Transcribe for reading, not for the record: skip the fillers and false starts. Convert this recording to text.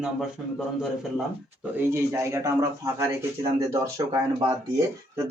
নম্বর সমীকরণ ধরে ফেললাম। তো এই যে জায়গাটা আমরা ফাঁকা রেখেছিলাম যে দর্শক আয়ন বাদ দিয়ে, তো।